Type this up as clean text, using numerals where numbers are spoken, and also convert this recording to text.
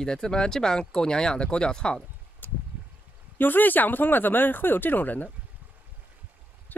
的，这帮狗娘养的，狗屌操的，有时候也想不通啊，怎么会有这种人呢？